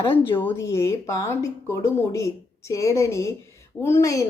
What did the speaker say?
பரஞ்சோதியே Pontic Kodumudi சேடனி உன்னை.